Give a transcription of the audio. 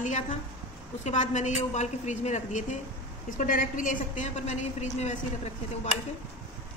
लिया था। उसके बाद मैंने ये उबाल के फ्रिज में रख दिए थे। इसको डायरेक्ट भी ले सकते हैं, पर मैंने ये फ्रिज में वैसे ही रख रखे थे उबाल के।